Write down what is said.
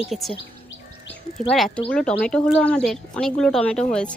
পেকেছে। এবার এতগুলো টমেটো হলো আমাদের, অনেকগুলো টমেটো হয়েছে।